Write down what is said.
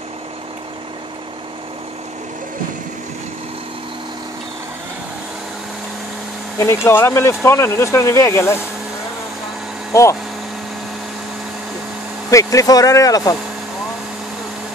Är ni klara med lyftkranen nu? Nu ska den iväg eller? Ja. Skicklig förare i alla fall.